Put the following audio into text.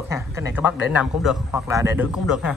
Ha. Cái này các bác để nằm cũng được hoặc là để đứng cũng được ha.